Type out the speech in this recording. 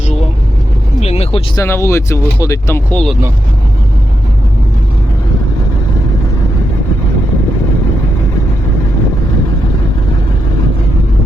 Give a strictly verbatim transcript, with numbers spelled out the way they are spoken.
Вам. Блін, не хочеться на вулицю виходити, там холодно.